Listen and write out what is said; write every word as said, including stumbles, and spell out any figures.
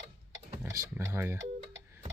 Ось мигає.